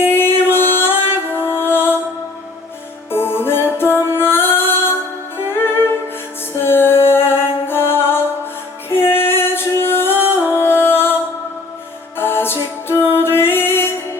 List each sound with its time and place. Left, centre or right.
0.0 s music: left
3.1 s music: left